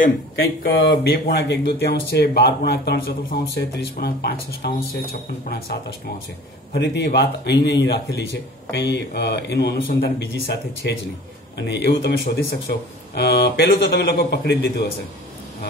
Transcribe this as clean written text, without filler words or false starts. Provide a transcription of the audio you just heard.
એમ કંઈક 2.1/2 છે, 12.3/4 છે, 30.5/6 છે, 56.7/8 છે. ફરીથી વાત અહીં ને અહીં રાખેલી છે, કંઈ એનું અનુસંધાન બીજી સાથે છે જ નહીં, અને એવું તમે શોધી શકશો. પહેલું તો તમે લોકો પકડી લીધું હશે.